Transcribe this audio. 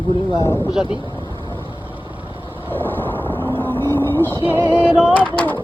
উপজাতি। আমি মিশে রব।